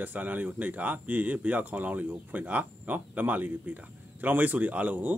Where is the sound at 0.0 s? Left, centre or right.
Right.